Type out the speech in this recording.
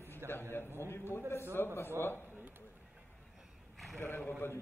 Mkhitaryan, vendu pour une belle somme, ma foi. Qui permet le repas du